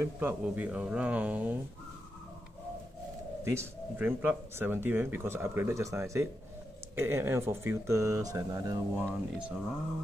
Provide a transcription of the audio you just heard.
Drain plug will be around this drain plug 70 mm because I upgraded just now I said. 8 mm for filters, another one is around.